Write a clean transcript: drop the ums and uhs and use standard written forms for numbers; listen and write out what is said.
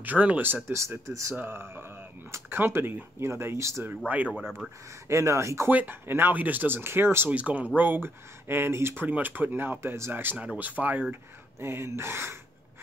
Journalist at this company, you know, that used to write or whatever. And he quit, and now he just doesn't care, so he's going rogue, and he's pretty much putting out that Zack Snyder was fired. And